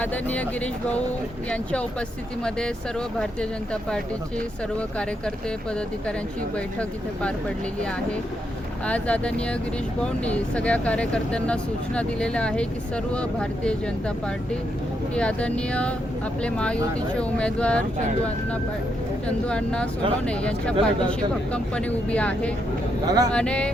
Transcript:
आदरणीय गिरीश भाऊ यांच्या उपस्थितीमध्ये सर्व भारतीय जनता पार्टीची सर्व कार्यकर्ते, पदाधिकाऱ्यांची बैठक इथे पार पडलेली आहे. आज आदरणीय गिरीश भाऊंनी सगळ्या कार्यकर्त्यांना सूचना दिलेल्या आहे की सर्व भारतीय जनता पार्टी ही आदरणीय आपले महायुतीचे उमेदवार चंदू अण्णा सोनवणे यांच्या पाठीशी भक्कमपणे उभी आहे आणि.